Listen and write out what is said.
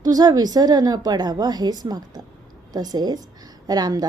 तुझा विसर न पडावा हेच मागतात. तसेच रामदास.